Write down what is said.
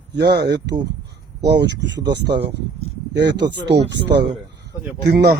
Я эту лавочку сюда ставил. Я этот столб ставил. Ты на.